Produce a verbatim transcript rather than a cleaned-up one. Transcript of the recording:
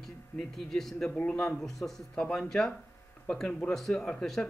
neticesinde bulunan ruhsatsız tabanca. Bakın burası arkadaşlar.